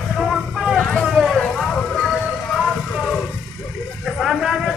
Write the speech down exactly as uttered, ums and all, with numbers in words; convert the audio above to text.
کساناں دے۔